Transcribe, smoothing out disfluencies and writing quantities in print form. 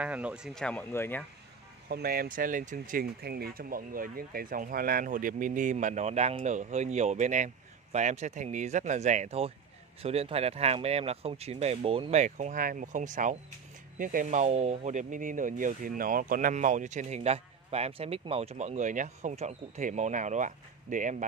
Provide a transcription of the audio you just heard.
Hà Nội xin chào mọi người nhé. Hôm nay em sẽ lên chương trình thanh lý cho mọi người những cái dòng hoa lan hồ điệp mini mà nó đang nở hơi nhiều ở bên em. Và em sẽ thanh lý rất là rẻ thôi. Số điện thoại đặt hàng bên em là 0974 702 106. Những cái màu hồ điệp mini nở nhiều thì nó có 5 màu như trên hình đây. Và em sẽ mix màu cho mọi người nhé, không chọn cụ thể màu nào đâu ạ. Để em bán.